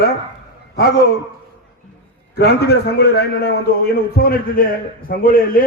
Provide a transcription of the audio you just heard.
ಹಾಗೂ ಕ್ರಾಂತಿವೀರ ಸಂಗೊಳ್ಳಿ ರಾಯಣ್ಣನ ಒಂದು ಏನು ಉತ್ಸವ ನಡೀತಿದೆ ಸಂಗೊಳ್ಳಿಯಲ್ಲಿ.